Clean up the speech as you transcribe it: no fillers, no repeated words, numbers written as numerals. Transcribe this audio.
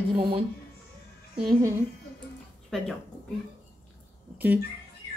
Dit Momoun. Je pas bien coupé. Qui?